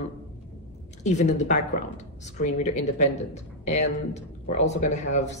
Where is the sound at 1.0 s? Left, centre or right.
Left.